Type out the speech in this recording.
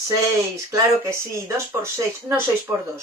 6, claro que sí, 2 por 6, no 6 por 2.